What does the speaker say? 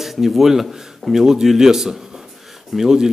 Невольно мелодию леса. Мелодию.